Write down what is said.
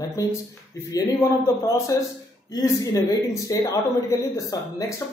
That means if any one of the process is in a waiting state, automatically the next